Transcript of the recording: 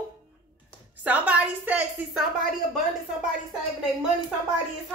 Somebody sexy, somebody abundant, somebody saving their money, somebody is